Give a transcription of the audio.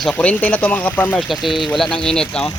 So kuryente na to mga ka-farmers kasi wala nang init, no?